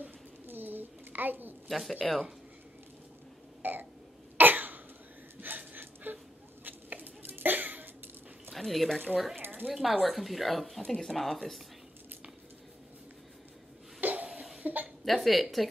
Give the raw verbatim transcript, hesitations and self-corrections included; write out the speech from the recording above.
E I E. That's an L. I need to get back to work. Where's my work computer? Oh, I think it's in my office. That's it. Take